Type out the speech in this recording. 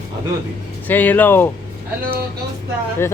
അത് മതി. Say hello. Hello, kamusta?